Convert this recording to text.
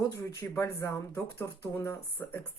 Охолоджуючий бальзам Доктор Туна з